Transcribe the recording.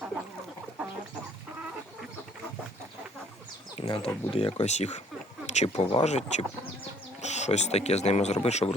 Треба буде якось їх чи поважити, чи щось таке з ними зробити, щоб.